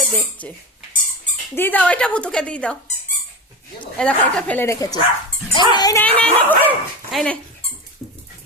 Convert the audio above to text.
দেখছে। দিয়ে দাও ওইটা ভুতুকে দিয়ে দাও। এই দেখো, এটা ফেলে রেখেছে। এই নে, এই নে, এই নে, এই নে, ভুতু। এই নে।